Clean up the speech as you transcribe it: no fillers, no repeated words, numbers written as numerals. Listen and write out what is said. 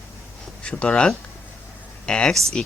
সুতরাং এক্স।